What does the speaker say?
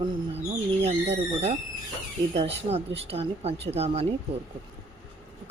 ఉన్నాను. మీ అందరూ కూడా ఈ దర్శన అదృష్టాన్ని పంచుదామని కోరుకుంటున్నాను.